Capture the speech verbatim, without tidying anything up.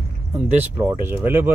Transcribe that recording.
This plot is available.